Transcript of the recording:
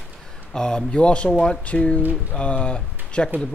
You also want to check with the